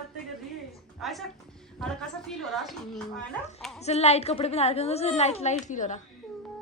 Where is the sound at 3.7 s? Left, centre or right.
Left.